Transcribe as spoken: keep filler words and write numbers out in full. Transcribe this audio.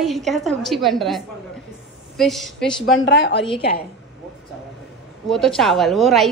ये क्या सब्जी बन रहा है? फिश फिश बन रहा है। और ये क्या है? वो तो चावल, वो राइस।